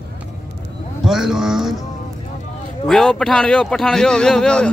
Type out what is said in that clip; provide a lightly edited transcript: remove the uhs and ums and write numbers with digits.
پهلوان. ويو پٺاڻ، ويو پٺاڻ، ويو ويو ويو.